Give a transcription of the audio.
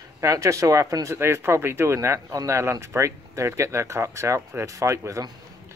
Now, it just so happens that they was probably doing that on their lunch break. They'd get their cocks out, they'd fight with them.